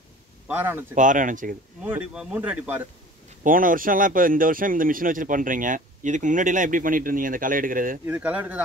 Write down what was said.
பாறை அணைச்சிக்குது. பாறை அணைச்சிக்குது. 3 அடி பாறை. போன வருஷம்லாம் இப்போ இந்த வருஷம் இந்த மிஷினை வச்சுட்டு பண்ணுறீங்க. இதுக்கு முன்னாடிலாம் எப்படி பண்ணிட்டு இருந்தீங்க இந்த களை எடுக்கிறது? இது களை எடுக்கிறது.